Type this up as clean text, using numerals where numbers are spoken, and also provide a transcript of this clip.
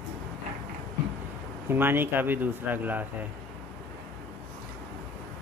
हिमानी का भी दूसरा ग्लास है।